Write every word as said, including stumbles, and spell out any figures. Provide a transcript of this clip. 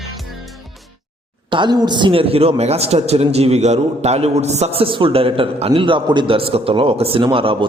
Tollywood senior hero megastar Chiranjeevi గారు Tollywood successful director Anil Ravipudi దర్శకత్వంలో ఒక cinema రాబోతుంది.